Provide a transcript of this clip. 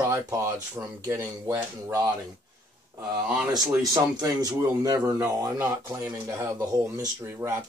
Tripods from getting wet and rotting. Honestly, some things we'll never know. I'm not claiming to have the whole mystery wrapped